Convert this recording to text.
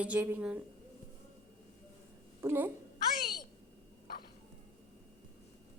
C bilmem. Bu ne?